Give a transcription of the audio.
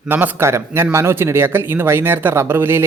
നമസ്കാരം, ഞാൻ മനോജ് നെടിയാക്കൽ. ഇന്ന് വൈകുന്നേരത്തെ റബ്ബർ വിലയിലെ